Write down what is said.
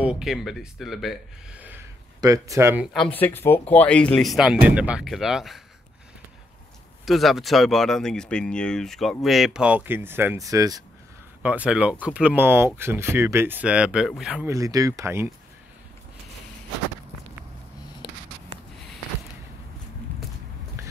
Walk in, but it's still a bit. But I'm 6 foot, quite easily stand in the back of that. Does have a tow bar, I don't think it's been used. Got rear parking sensors. Like I say, look, a couple of marks and a few bits there, but we don't really do paint.